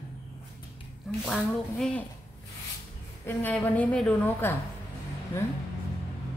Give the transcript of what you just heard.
น้องกวางลูกแม่ เป็นไงวันนี้ไม่ดูนกอ่ะ หืม?